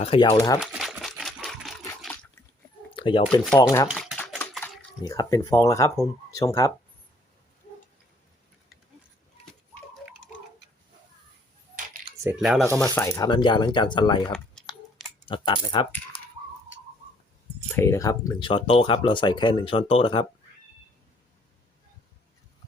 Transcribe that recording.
เขย่าแล้วครับ เขย่าเป็นฟองนะครับ นี่ครับเป็นฟองแล้วครับผมชมครับ เสร็จแล้วเราก็มาใส่ครับน้ำยาล้างจานซันไลต์ครับ เราตัดเลยครับ เทนะครับ1ช้อนโต๊ะครับ เราใส่แค่1ช้อนโต๊ะนะครับ